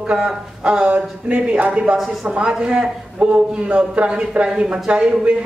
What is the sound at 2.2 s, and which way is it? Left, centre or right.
A man's voice, centre.